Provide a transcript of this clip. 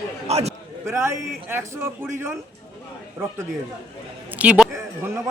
আজ প্রায় 120 জন রক্ত দিয়েছে। কি? ধন্যবাদ।